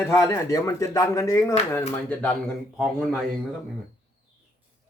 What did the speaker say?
ถาดเนี่ย เดี๋ยวมันจะดันกันเองนะครับ มันจะดันกันพองขึ้นมาเองนะครับ